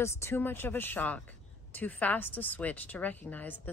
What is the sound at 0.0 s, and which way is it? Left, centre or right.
Speech, centre.